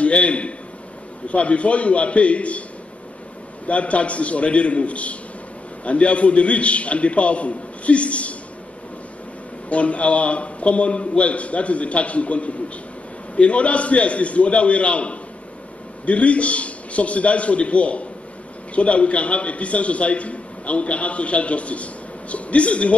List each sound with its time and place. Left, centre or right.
0.0 s a man's voice: left
3.6 s a man's voice: left
9.7 s a man's voice: left